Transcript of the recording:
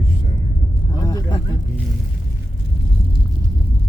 Üç tane. Vardır hemen.